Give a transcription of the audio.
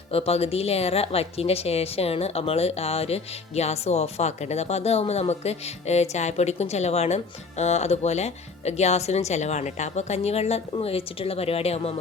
പകുതിയിലേറെ വറ്റിയതിന്റെ ശേഷമാണ് നമ്മൾ ആ ഒരു ഗ്യാസ് ഓഫാക്കേണ്ടത്. അപ്പോൾ അതാവുമ്പോൾ നമുക്ക് ചായപ്പൊടിക്കും ചിലവാണ്, അതുപോലെ ഗ്യാസിനും ചിലവാണ് കേട്ടോ. അപ്പോൾ കഞ്ഞിവെള്ളം വെച്ചിട്ടുള്ള പരിപാടിയാകുമ്പോൾ.